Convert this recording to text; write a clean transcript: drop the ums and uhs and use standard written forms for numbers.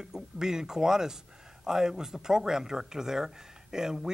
Being in Kiwanis, I was the program director there, and we